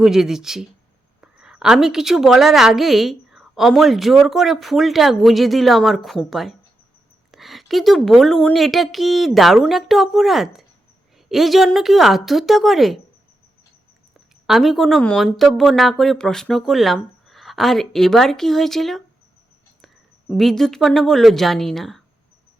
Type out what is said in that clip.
গুঁজে দিচ্ছি। আমি কিছু বলার আগেই অমল জোর করে ফুলটা গুঁজে দিল আমার খোঁপায়। কিন্তু বলুন, এটা কি দারুণ একটা অপরাধ? এই জন্য কেউ আত্মহত্যা করে? আমি কোনো মন্তব্য না করে প্রশ্ন করলাম, আর এবার কি হয়েছিল? বিদ্যুৎপর্ণা বলল, জানি না।